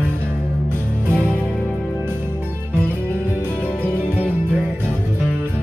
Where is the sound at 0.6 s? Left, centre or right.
Right.